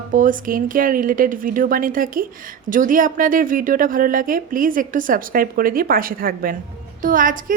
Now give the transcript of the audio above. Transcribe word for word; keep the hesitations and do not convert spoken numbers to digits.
Skin care related video বানিয়ে থাকি। যদি আপনাদের ভিডিওটা ভালো লাগে, প্লিজ একটু সাবস্ক্রাইব করে দিয়ে পাশে থাকবেন। তো আজকে।